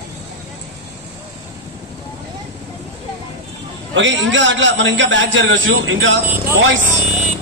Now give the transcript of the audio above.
Okay, ఇంకా అట్లా మనం ఇంకా బ్యాక్ జరగచ్చు. ఇంకా బాయ్స్.